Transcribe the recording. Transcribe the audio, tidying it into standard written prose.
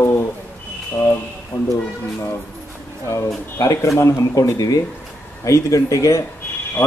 ಒಂದು ಕಾರ್ಯಕ್ರಮನ ಹಮ್ಮಿಕೊಂಡಿದ್ದೀವಿ. 5 ಗಂಟೆಗೆ.